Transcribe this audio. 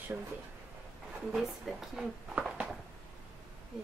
Deixa eu ver. Desse daqui.